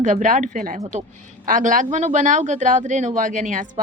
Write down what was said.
ગભરાટ ફેલાયો હતો. આગ લાગવાનો બનાવ ગત રાત્રે 9 વાગ્યાની આસપાસ.